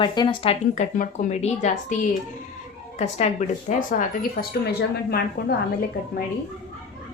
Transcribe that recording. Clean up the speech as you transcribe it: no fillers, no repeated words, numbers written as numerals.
ಬಟ್ಟೆನ starting cut ಮಾಡ್ಕೊಂಬೇಡಿ, ಜಾಸ್ತಿ ಕಷ್ಟ ಆಗಿಬಿಡುತ್ತೆ. ಸೊ ಹಾಗಾಗಿ ಫಸ್ಟು ಮೆಷರ್ಮೆಂಟ್ ಮಾಡಿಕೊಂಡು ಆಮೇಲೆ ಕಟ್ ಮಾಡಿ.